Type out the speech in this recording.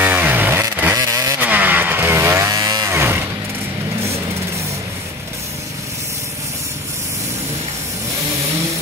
(no speech)